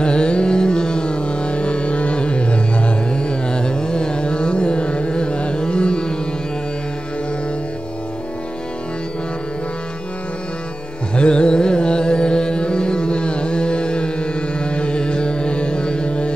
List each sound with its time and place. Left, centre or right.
0.0 s carnatic music: left
11.1 s carnatic music: left